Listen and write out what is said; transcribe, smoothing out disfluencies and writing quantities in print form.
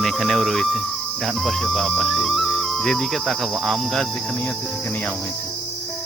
এখানেও রয়েছে, ডান পাশে বা পাশে, যেদিকে তাকাবো আম গাছ যেখানেই আছে সেখানেই আম হয়েছে।